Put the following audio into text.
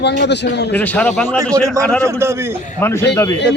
এটা সারা বাংলাদেশের 18 কোটি মানুষের দাবি।